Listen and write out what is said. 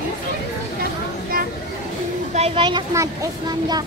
Bei Weihnachtsmann ist man ja.